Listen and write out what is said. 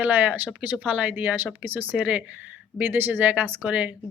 সব কিছু ফালাই দিয়া, সব কিছু ছেড়ে বিদেশে যায় কাজ করে।